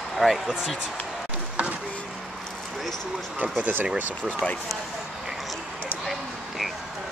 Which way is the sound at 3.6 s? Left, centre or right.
Right.